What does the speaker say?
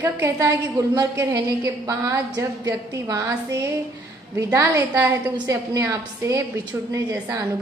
लेखक कहता है कि गुलमर्ग के रहने के बाद जब व्यक्ति वहां से विदा लेता है तो उसे अपने आप से बिछुड़ने जैसा अनुभव।